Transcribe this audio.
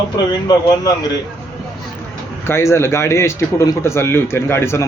प्रवीण भगवान नांगरे. काय झालं? गाडी ST कुठून कुठं चालली होती आणि गाडीचा नंबर?